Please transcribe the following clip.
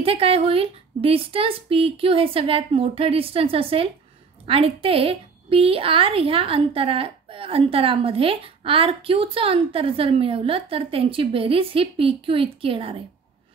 इथे काय होईल? डिस्टन्स PQ हे सगळ्यात मोठं डिस्टन्स असेल आणि ते PR ह्या अंतरामध्ये RQचं अंतर जर मिळवलं तर त्यांची बेरीज ही PQ इतकी येणार आहे.